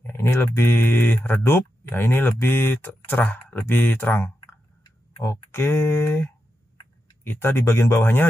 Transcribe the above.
Ya, ini lebih redup, ya ini lebih cerah, lebih terang. Oke. Kita di bagian bawahnya.